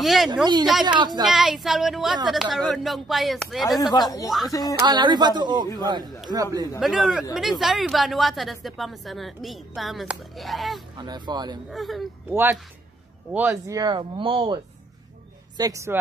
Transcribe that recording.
Yeah, no time it nice. All when the water just a run down by you, so just a what? And a river to, oh God, problem. But this a river and the water just step on my son and beat on my son. Yeah. And I fall him. What was your most sexual